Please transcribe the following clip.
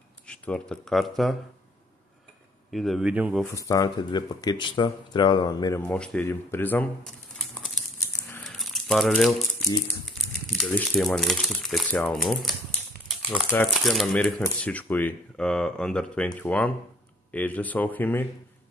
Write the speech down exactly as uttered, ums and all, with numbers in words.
Четвърта карта. И да видим в останалите две пакетчета. Трябва да намерим още един призъм. Паралел и дали ще има нещо специално. В тази кутия намерихме всичко и uh, Under двадесет и едно, Ageless Alchemy.